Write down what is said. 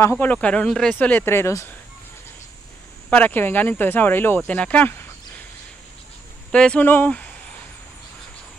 Abajo colocaron un resto de letreros para que vengan entonces ahora y lo boten acá. Entonces uno